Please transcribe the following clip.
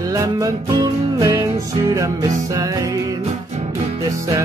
Lämmön tunnen sydämessäin. Yhdessä.